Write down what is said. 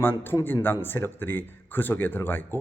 통진당 세력들이 그 속에 들어가 있고.